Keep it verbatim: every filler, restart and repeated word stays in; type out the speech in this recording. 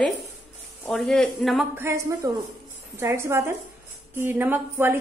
और ये नमक है इसमें, तो जाहिर सी बात है कि नमक वाली।